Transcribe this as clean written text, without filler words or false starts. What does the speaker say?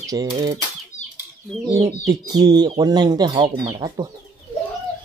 Chế in bị kỳ con này cái họ cũng mà đã tua.